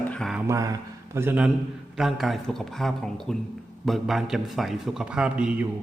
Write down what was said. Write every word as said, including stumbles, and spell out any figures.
หามา เพราะฉะนั้นร่างกายสุขภาพของคุณเบิกบานแจ่มใสสุขภาพดีอยู่